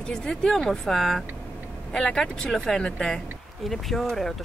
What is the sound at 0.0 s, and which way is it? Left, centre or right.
Speech, centre.